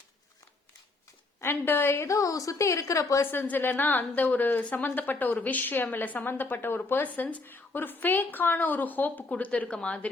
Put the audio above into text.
And ஏதோ சுத்தி இருக்கிற பர்சன்ஸ் இல்லைன்னா அந்த ஒரு சம்பந்தப்பட்ட ஒரு விஷயம் இல்லை சம்பந்தப்பட்ட ஒரு பர்சன்ஸ் ஒரு ஃபேக்கான ஒரு ஹோப் கொடுத்துருக்க மாதிரி.